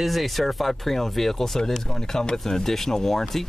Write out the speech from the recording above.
It is a certified pre-owned vehicle, so it is going to come with an additional warranty.